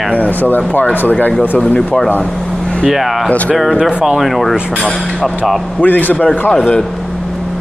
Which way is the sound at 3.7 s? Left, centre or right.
Centre.